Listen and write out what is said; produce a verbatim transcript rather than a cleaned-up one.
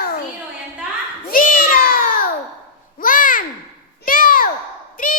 Zero. ఎంత? Zero. One, two, three.